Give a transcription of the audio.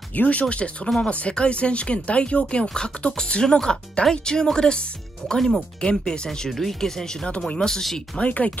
優勝してそのまま世界選手権代表権を獲得するのか、大注目です。他にも源平選手、類家選手などもいますし、毎回。